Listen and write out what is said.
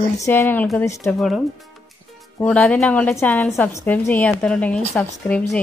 തീർച്ചയായും നിങ്ങൾക്കത് ഇഷ്ടപ്പെടും. കൂടാതെ ഞങ്ങളുടെ ചാനൽ സബ്സ്ക്രൈബ് ചെയ്യാത്തവരുണ്ടെങ്കിൽ സബ്സ്ക്രൈബ് ചെയ്യുക.